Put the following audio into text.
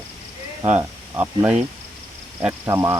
হ্যাঁ, আপনি একটা মা।